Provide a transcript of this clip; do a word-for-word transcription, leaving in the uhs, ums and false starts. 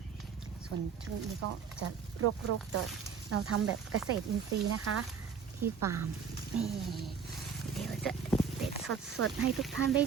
ส่วนช่วงนี้ก็จะรกๆแต่เราทำแบบเกษตรอินทรีย์นะคะ ที่ฟาร์มนี่ เดี๋ยวจะเด็ดสดๆให้ทุกท่านได้